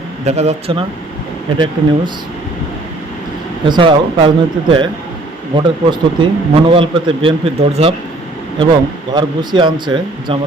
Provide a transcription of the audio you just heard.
দেখা যাচ্ছে না, এটা একটি নিউজ। এছাড়াও রাজনীতিতে ভোটের প্রস্তুতি, মনোবল পেতে বিএনপির দৌড়ঝাঁপ এবং ঘর গুছিয়ে আনছে জামাত।